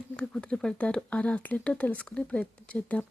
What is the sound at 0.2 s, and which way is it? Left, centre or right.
Speech, centre.